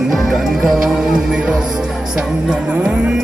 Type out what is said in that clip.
Kalan biraz senden.